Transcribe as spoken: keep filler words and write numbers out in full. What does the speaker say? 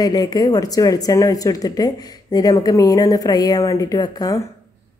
അതിലേക്ക് കുറച്ച് വെളിച്ചെണ്ണ ഒഴിച്ചു കൊടുത്തിട്ട് ഇതിൽ നമുക്ക് മീനൊന്ന് ഫ്രൈ ചെയ്യാൻ വേണ്ടിയിട്ട് വെക്കാം.